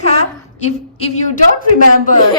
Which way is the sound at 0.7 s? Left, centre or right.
Left.